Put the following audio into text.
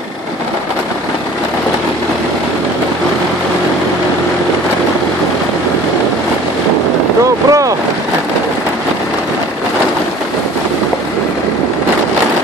GoPro!